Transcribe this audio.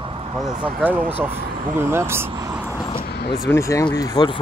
Weil das sah geil aus auf Google Maps. Aber jetzt bin ich irgendwie, ich wollte